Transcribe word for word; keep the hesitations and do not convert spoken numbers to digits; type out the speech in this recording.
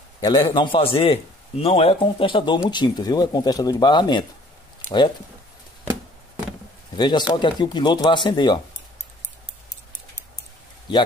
Ela é, não fazer, não é com o testador multímetro, viu? É com o testador de barramento, correto? Veja só que aqui o piloto vai acender, ó. E